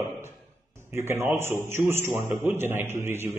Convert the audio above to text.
You can also choose to undergo genital rejuvenation.